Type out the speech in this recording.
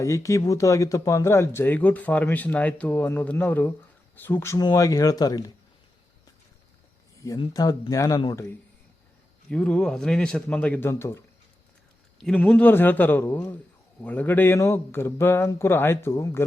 ಏಕೀಭೂತ ಆಗಿತ್ತಪ್ಪ ಅಂದ್ರೆ ಅಲ್ಲಿ zygote formation ಆಯಿತು ಅನ್ನೋದನ್ನು ಅವರು ಸೂಕ್ಷ್ಮವಾಗಿ ಹೇಳ್ತಾರೆ ಇಲ್ಲಿ. ಎಂಥ ಜ್ಞಾನ ನೋಡ್ರಿ. ಇವರು 15ನೇ ಶತಮಾನದಾಗ ಇದ್ದಂಥವ್ರು. ಇನ್ನು ಮುಂದುವರೆದು ಹೇಳ್ತಾರೆ ಅವರು, ಒಳಗಡೆ ಏನೋ ಗರ್ಭಾಂಕುರ ಆಯಿತು.